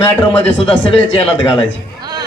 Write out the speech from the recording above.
Matter मध्ये सुद्धा सगळे जेलात घालायचे.